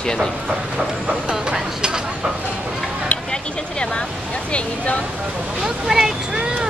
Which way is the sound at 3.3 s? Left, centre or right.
Left.